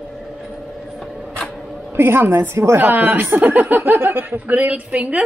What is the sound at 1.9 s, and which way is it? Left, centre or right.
A woman's voice, right.